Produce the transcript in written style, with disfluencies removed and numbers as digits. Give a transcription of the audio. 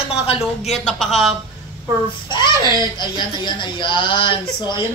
Mga kalugit, napaka perfect! Ayan, ayan, ayan. So, ayan.